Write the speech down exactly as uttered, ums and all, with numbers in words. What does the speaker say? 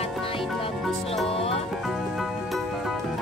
Main bagus loh.